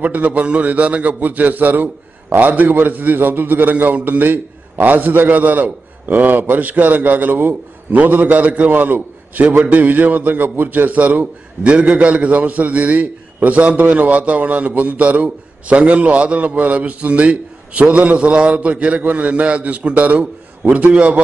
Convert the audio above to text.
చేపట్టిన పనులు నిదానంగా పూర్తి చేస్తారు. ఆర్థిక పరిస్థితి సంతృప్తికరంగా ఉంటుంది. ఆస్తి తగాదాలు పరిష్కారం కాగలవు. నూతన కార్యక్రమాలు చేపట్టి విజయవంతంగా పూర్తి చేస్తారు. దీర్ఘకాలిక సమస్యలు తీరి ప్రశాంతమైన వాతావరణాన్ని పొందుతారు. సంఘంలో ఆదరణ లభిస్తుంది. సోదరుల సలహాలతో కీలకమైన నిర్ణయాలు తీసుకుంటారు. వృత్తి వ్యాపార.